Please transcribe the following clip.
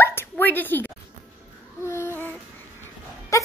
What? Where did he go? Yeah. That's